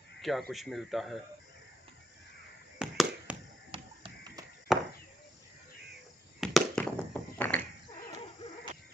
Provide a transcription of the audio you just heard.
क्या कुछ मिलता है।